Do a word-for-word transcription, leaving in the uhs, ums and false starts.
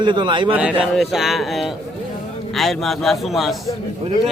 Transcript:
এখানে রয়েছে আ- আ- আয়ের মাছ, লাসু মাছ।